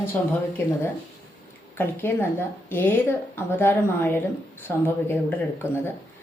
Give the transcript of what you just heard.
സംഭവിക്കുന്നത് കൽക്കിയെന്നല്ല, ഏത് അവതാരമായാലും സംഭവിക്കുന്നത്, ഉടലെടുക്കുന്നത്.